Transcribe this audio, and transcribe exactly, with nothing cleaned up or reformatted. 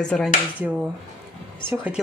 Я заранее сделала. Все хотела.